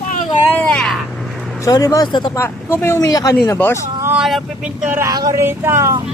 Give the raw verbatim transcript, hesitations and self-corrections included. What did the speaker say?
Sorry boss, tatapa. Ikaw ba yung umiyak kanina, boss? Oo, nagpipintura ako rito.